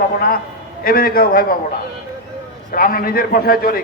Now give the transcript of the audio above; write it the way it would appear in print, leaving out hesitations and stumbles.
পাবো না, আমেরিকাও ভয় পাবো না, আমরা নিজের পয়সায় চলি।